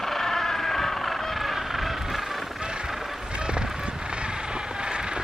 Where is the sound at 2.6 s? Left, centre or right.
Right.